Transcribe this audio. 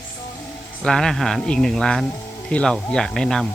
ร้านอาหารอีกหนึ่งร้านที่เราอยากแนะนำ